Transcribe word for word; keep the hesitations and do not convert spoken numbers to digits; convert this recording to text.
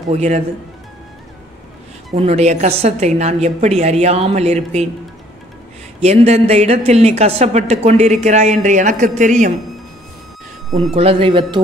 போகிறது. உன்னுடைய கஷ்டத்தை நான் எப்படி அறியாமல் இருப்பேன்? எந்தெந்த இடத்தில் நீ கஷ்டப்பட்டு கொண்டிருக்கிறாய் என்று எனக்கு தெரியும். உன் குலதெய்வத்தோ.